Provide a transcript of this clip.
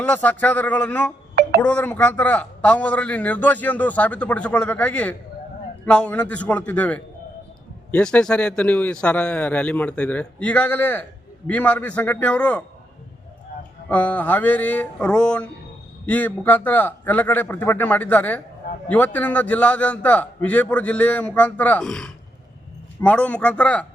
ಎಲ್ಲ ಸಾಕ್ಷ್ಯಾಧಾರಗಳನ್ನು ಕೊಡುವುದರ ಮುಖಾಂತರ ತಾವು ಅದರಲ್ಲಿ ನಿರ್ದೋಷಿ ಎಂದು ಸಾಬೀತುಪಡಿಸಿಕೊಳ್ಳಬೇಕಾಗಿ ನಾವು ವಿನಂತಿಸಿಕೊಳ್ಳುತ್ತಿದ್ದೇವೆ. ಎಷ್ಟನೇ ಸಾರಿ ಆಯ್ತು ನೀವು ಈ ಸಾರ ರ್ಯಾಲಿ ಮಾಡ್ತಾ ಇದ್ರೆ? ಈಗಾಗಲೇ ಭೀಮ್ ಆರ್ಮಿ ಸಂಘಟನೆಯವರು ಹಾವೇರಿ, ರೋಣ್ ಈ ಮುಖಾಂತರ ಎಲ್ಲ ಕಡೆ ಪ್ರತಿಭಟನೆ ಮಾಡಿದ್ದಾರೆ. ಇವತ್ತಿನಿಂದ ಜಿಲ್ಲಾದ್ಯಂತ ವಿಜಯಪುರ ಜಿಲ್ಲೆಯ ಮುಖಾಂತರ ಮಾಡುವ ಮುಖಾಂತರ.